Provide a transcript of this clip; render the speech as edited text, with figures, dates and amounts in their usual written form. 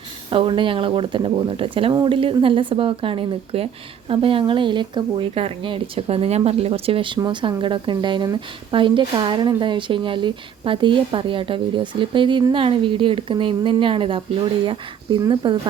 അതുകൊണ്ട് ഞങ്ങളെ കൂടെ തന്നെ പോകുന്നു കേട്ടോ. ചില മൂഡിൽ നല്ല സ്വഭാവമൊക്കെ ആണെങ്കിൽ നിൽക്കുക. അപ്പോൾ ഞങ്ങൾ അതിലൊക്കെ പോയി കറങ്ങി അടിച്ചൊക്കെ വന്ന്. ഞാൻ പറഞ്ഞില്ലേ കുറച്ച് വിഷമവും സങ്കടമൊക്കെ ഉണ്ടായിരുന്നു. അപ്പോൾ അതിന്റെ കാരണം എന്താണെന്ന് വെച്ച് കഴിഞ്ഞാൽ പതിയെ പറയാം കേട്ടോ വീഡിയോസിൽ. ഇപ്പോൾ ഇത് ഇന്നാണ് വീഡിയോ എടുക്കുന്നത്, ഇന്ന് തന്നെയാണ് ഇത് അപ്ലോഡ് ചെയ്യുക. അപ്പോൾ ഇന്നിപ്പോൾ അത്.